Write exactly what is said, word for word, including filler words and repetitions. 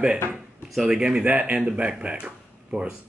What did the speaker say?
Bet. So they gave me that and the backpack. Of course.